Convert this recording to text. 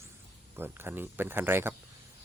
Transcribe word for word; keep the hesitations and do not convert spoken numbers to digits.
เปิดคันนี้เป็นคันแรงครับ